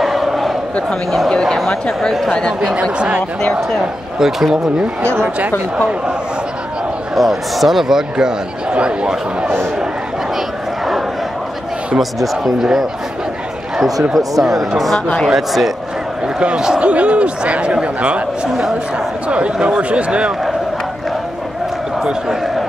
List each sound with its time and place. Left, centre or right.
0.0 s crowd: centre
2.0 s speech: centre
2.6 s a man's voice: centre
4.2 s speech: centre
5.0 s speech: right
7.2 s speech: centre; by 9.5 s right
12.0 s speech: centre
14.1 s a man's voice: centre; by 20.3 s right